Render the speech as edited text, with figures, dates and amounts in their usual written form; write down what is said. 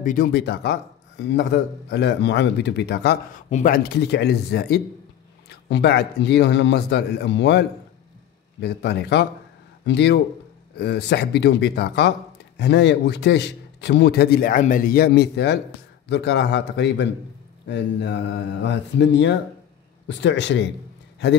بدون بطاقة، نضغط على معاملة بدون بطاقة، ومن بعد نكليك على الزائد، ومن بعد نديرو هنا مصدر الأموال بهذه الطريقة، نديرو سحب بدون بطاقة. هنايا وقتاش تموت هذه العملية، مثال درك راها تقريبا 8:26. هذه.